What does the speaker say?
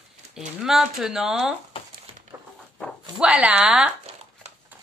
Et maintenant, voilà.